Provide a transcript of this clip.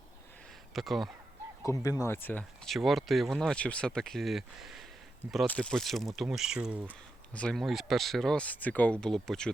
Така комбінація. Чи вартує вона, чи все-таки брати по цьому, тому що займаюсь перший раз, цікаво було почути.